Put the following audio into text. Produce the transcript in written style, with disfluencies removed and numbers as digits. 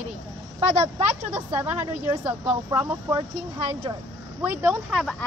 But back to the 700 years ago, from 1400, we don't have